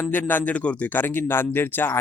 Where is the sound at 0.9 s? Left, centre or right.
Left.